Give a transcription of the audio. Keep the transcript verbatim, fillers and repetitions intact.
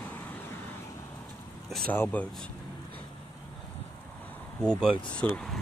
The sailboats, war boats sort of.